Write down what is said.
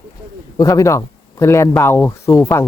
คุณครับพี่น้อง เพิ่นแล่นเบาสู่ฟัง